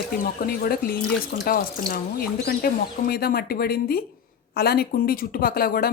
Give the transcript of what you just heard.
ప్రతి మొక్కని కూడా క్లీన్ చేసుకుంటా వస్తున్నాము. ఎందుకంటే మొక్క మీద మట్టి పడింది, అలానే కుండీ చుట్టుపక్కల కూడా.